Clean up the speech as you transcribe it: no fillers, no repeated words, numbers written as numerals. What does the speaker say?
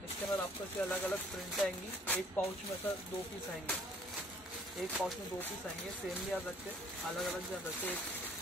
इसके अंदर आपको ऐसे अलग अलग प्रिंट आएंगी। एक पाउच में सर दो पीस आएंगे, एक पाउच में दो पीस आएंगे, सेम भी आ सकते, अलग अलग भी आ सकते। एक।